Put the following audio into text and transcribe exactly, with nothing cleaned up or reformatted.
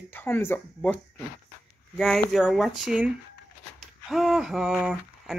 Thumbs up button. Guys, you're watching. Ha ha. And